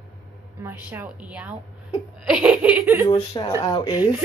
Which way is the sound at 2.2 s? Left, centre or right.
Centre.